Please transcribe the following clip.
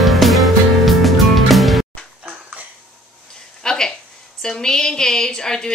Okay, so me and Gage are doing.